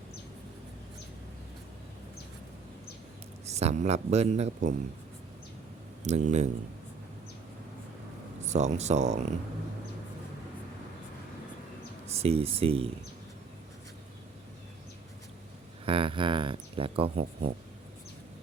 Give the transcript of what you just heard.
สำหรับเบิ้ลนะครับผม 11 22 44 55 และก็ 66